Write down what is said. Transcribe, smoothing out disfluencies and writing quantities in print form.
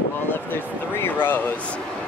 Well, if there's 3 rows,